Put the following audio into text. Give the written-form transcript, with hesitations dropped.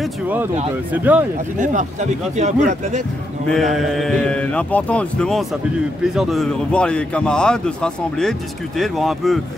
Tu vois, donc c'est bien, il y a du monde. T'avais quitté un peu la planète. Mais l'important justement, ça fait du plaisir de revoir les camarades, de se rassembler, de discuter, de voir un peu.